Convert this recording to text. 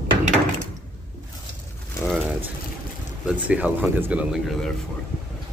All right, let's see how long it's gonna linger there for.